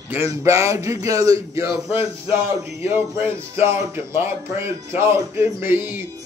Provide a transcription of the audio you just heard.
Getting back together, your friends talk to your friends talk to my friends talk to me.